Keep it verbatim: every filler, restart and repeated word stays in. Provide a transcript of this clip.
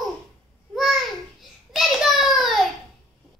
One. Very good.